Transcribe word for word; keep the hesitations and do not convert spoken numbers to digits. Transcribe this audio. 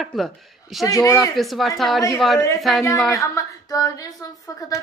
Farklı. İşte Hayır, hayır. coğrafyası var, tarihi Anne, hayır, var, fen öğretmen yani var. Ama dördüncü sınıfa kadar.